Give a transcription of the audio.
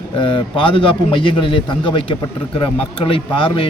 பாதுகாப்பு மையங்களிலே தங்க வைக்கப்பட்டிருக்கிற மக்களை பார்வை.